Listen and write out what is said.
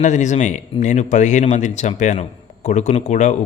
అన్నది నిజమే. నేను 15 మందిని చంపాను. కొడుకును కూడా.